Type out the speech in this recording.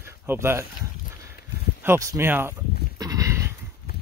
Hope that helps me out.